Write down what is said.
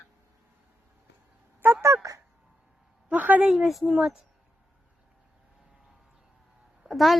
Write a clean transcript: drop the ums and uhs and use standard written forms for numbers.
Та так. Походить ви знімати. Далі.